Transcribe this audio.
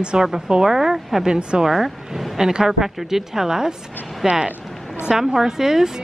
Sore before, have been sore, and the chiropractor did tell us that some horses